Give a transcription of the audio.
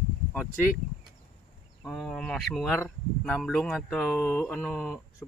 Oci, Mas Muar, Namlung atau anu.